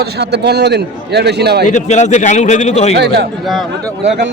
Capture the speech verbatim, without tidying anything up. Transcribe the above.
সাত পনেরো দিন, এর বেশি না ভাই। এটা প্লাস দিয়ে টানে উঠে দিলে তো হয়ে গেল। দরকার।